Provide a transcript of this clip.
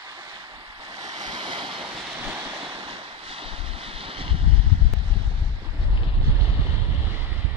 (no speech)